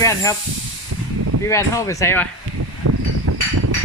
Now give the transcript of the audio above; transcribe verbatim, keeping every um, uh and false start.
แว่นครับ พี่แว่นเข้าไปใส่ปะ